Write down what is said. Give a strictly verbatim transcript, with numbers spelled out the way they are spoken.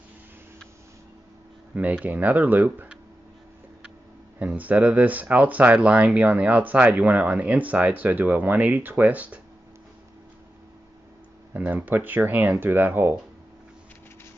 Make another loop, and instead of this outside line being on the outside, you want it on the inside, so do a one eighty twist, and then put your hand through that hole.